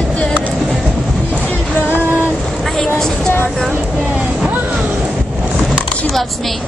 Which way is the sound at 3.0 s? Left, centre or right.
Centre.